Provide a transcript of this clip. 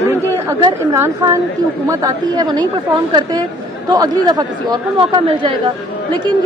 कि अगर इमरान खान की हुकूमत आती है, वो नहीं परफॉर्म करते, तो अगली दफ़ा किसी और को मौका मिल जाएगा, लेकिन।